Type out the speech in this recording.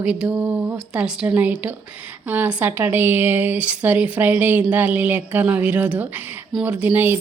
ಹೋಗಿದ್ದು Thursday night, Saturday, ಸಾರಿ, ಫ್ರೈಡೇಯಿಂದ ಅಲ್ಲಿ ಲೆಕ್ಕ ನಾವಿರೋದು. 3 ದಿನ.